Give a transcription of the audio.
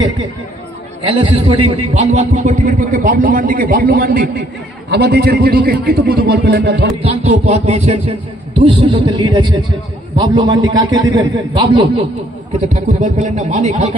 LSC sporting Bandwan football টিমের পক্ষে বাবলু মান্ডিকে, বাবলু মান্ডি আবার দিয়েছেন বুধুকে, কিন্তু বুধু বল পেলেন না। দুর্দান্ত উপহার দিয়েছেন, 2-0-তে লিড আছে। বাবলু মান্ডি কাকে দিবেন? বাবলু, কিন্তু ঠাকুর বল পেলেন না। মানিক হালকা।